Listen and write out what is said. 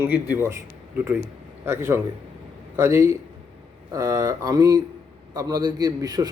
সঙ্গীত দিবস দুটোই একই সঙ্গে। কাজেই আমি আপনাদেরকে বিশ্ব।